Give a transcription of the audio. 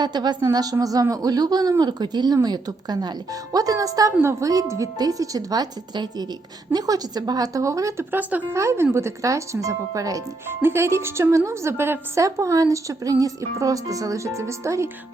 Вітати вас на нашому з вами улюбленому рукодільному YouTube каналі. От і настав новий 2023 рік. Не хочеться багато говорити, просто хай він буде кращим за попередній. Нехай рік, що минув, забере все погане, що приніс, і просто залишиться в історії.